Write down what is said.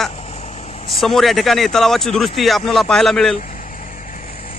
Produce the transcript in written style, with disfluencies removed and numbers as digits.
समोर या ठिकाणी तलावाची दुरुस्ती आपल्याला पाहायला मिळेल.